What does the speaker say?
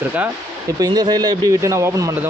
இருக்கேன். இப்போ இந்த சைடில் எப்படி விட்டு நான் ஓப்பன் பண்ணுறது.